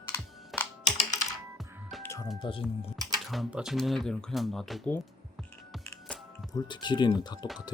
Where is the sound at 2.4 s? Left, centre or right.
Left.